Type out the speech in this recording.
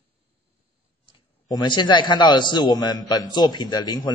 我们现在看到的是我们本作品的灵魂。